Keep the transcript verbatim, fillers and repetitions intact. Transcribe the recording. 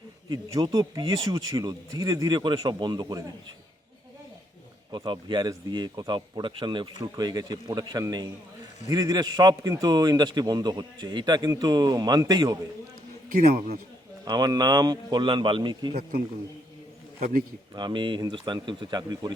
কি যত পিএসইউ ছিল ধীরে ধীরে করে সব বন্ধ করে দিচ্ছে। কোথাও ভিআরএস দিয়ে, কোথাও প্রোডাকশন অ্যাবসলুট হয়ে গেছে, প্রোডাকশন নেই, ধীরে ধীরে সব কিন্তু ইন্ডাস্ট্রি বন্ধ হচ্ছে। এটা কিন্তু মানতেই হবে। কি নাম আপনার? আমার নাম কল্যাণ বাল্মীকি। প্রাক্তন কর্মী। আপনি কি? আমি হিন্দুস্তান কেবলসে চাকরি করি।